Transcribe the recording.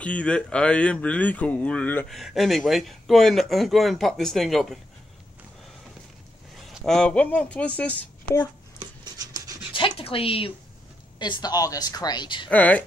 That I am really cool. Anyway, go ahead and pop this thing open. What month was this for? Technically, it's the August crate. Alright.